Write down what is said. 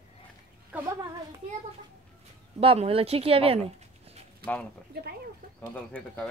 ¿Cómo vas a decir, papá? Vamos, la chiqui ya viene. Vámonos, pues. Yo para allá. Con dolorcito de cabeza.